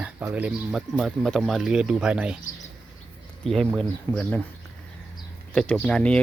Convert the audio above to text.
เราเลยไม่ต้องมาเลือดูภายใน ตีให้10,000 10,000 แต่จบงานนี้